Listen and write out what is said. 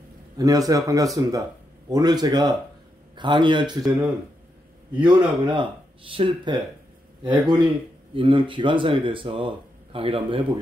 안녕하세요. 반갑습니다. 오늘 제가 강의할 주제는 이혼하거나 실패, 애군이 있는 기관상에 대해서 강의를 한번 해보겠습니다.